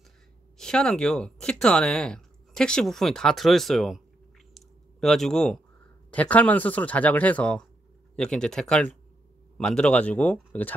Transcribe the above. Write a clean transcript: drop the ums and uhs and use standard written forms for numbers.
희한한 게요, 키트 안에 택시 부품이 다 들어있어요. 그래가지고 데칼만 스스로 자작을 해서 이렇게 이제 데칼 만들어가지고 이렇게.